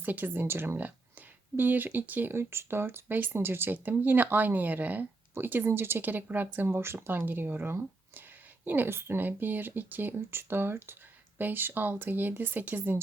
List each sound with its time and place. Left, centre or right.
0.0 s speech: right